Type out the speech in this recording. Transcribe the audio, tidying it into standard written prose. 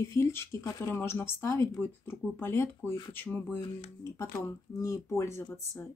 Фильчики, которые можно вставить будет в другую палетку, и почему бы потом не пользоваться.